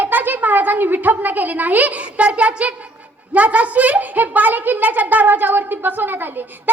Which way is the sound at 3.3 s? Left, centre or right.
Right.